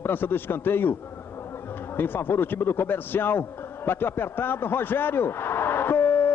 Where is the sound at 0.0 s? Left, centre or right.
Left.